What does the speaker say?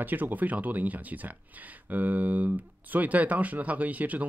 他接触过非常多的音响器材，所以在当时呢，他和一些志同。